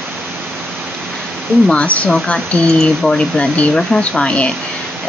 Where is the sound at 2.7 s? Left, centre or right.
Centre.